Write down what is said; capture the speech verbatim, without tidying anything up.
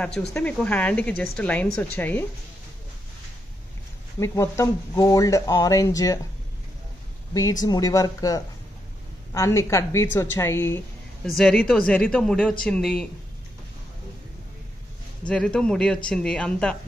చూస్తే మీకు హ్యాండ్కి జస్ట్ లైన్స్ వచ్చాయి. మీకు మొత్తం gold, orange beads, ముడి వర్క్, అన్ని కట్ బీడ్స్ వచ్చాయి. జరీతో జరీతో ముడి వచ్చింది, జరీతో ముడి వచ్చింది అంతా.